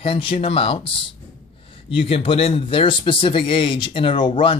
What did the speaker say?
Pension amounts. You can put in their specific age and it'll run.